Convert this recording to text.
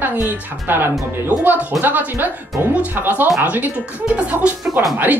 상당히 작다라는 겁니다. 요거보다 더 작아지면 너무 작아서 나중에 좀 큰 기타 사고 싶을 거란 말이죠.